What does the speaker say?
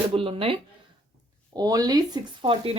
Available ఉన్నాయి. Only 649.